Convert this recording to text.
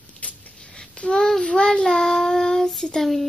Bon, voilà, c'est terminé.